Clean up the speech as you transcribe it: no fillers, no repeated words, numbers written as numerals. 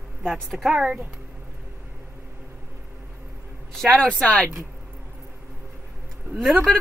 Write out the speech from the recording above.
That's the card. Shadowside. Little bit of